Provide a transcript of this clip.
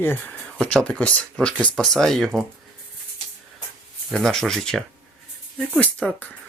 Хоча б якось трошки спасає його для нашого життя. Якось так.